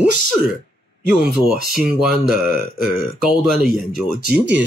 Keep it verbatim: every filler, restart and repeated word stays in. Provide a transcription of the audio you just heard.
是用作新冠的呃高端的研究，仅仅。